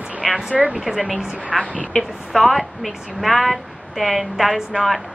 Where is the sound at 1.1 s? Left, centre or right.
Right.